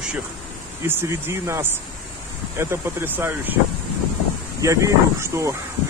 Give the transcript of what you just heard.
И среди нас. Это потрясающе. Я верю, что